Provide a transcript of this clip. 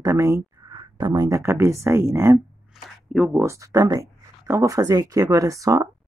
Também o tamanho da cabeça aí, né? E o gosto também. Então, vou fazer aqui agora só.